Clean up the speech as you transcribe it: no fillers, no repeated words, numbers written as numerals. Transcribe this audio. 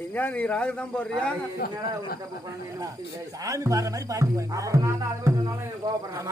என்ன நீ ராகம் தான் போடுறியா? என்னடா ஒரு தப்பு பண்ண, என்ன சாமி பாடுற மாதிரி பாட்டு. அப்புறம் நான் தான் அதை சொன்னாலும் எனக்கு கோவப்படுறேன்.